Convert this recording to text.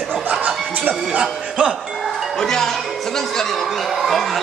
Oh, dia senang sekali kopi. Oh.